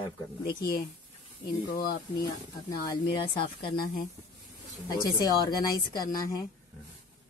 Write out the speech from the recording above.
देखिए, इनको अपना अलमीरा साफ करना है, अच्छे से ऑर्गेनाइज करना है।